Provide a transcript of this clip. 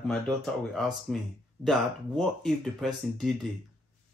My daughter will ask me, "Dad, what if the person did it?"